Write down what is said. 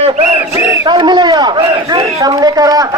তাল মিলাইয়া সামনে কারা?